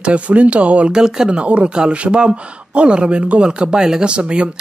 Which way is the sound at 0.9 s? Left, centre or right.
Centre.